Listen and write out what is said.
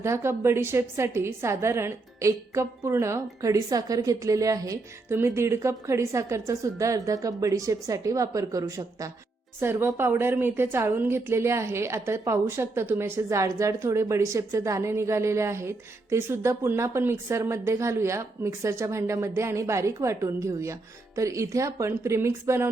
अर्धा कप बडीशेपसाठी साधारण 1 कप पूर्ण खडीसाखर घेतलेले आहे. तुम्ही 1.5 कप खडीसाखरचा सुद्धा अर्धा कप बडीशेपसाठी वापर करू शकता. सर्व पावडर मी इथे चाळून घेतलेले आहे. आता पाहू शकता तुम्ही, असे जाड जाड थोडे बडीशेपचे दाणे निघालेले आहेत. ते सुद्धा पुन्हा आपण मिक्सरमध्ये घालूया, मिक्सरच्या भांड्यामध्ये, आणि बारीक वाटून घेऊया. तर इथे आपण प्रीमिक्स.